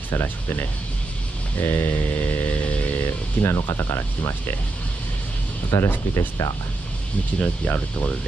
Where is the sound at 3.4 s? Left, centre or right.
Left.